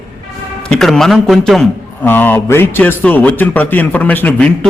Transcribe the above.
ఇక్కడ మనం కొంచెం వెయిట్ చేస్తూ వచ్చిన ప్రతి ఇన్ఫర్మేషన్ వింటూ.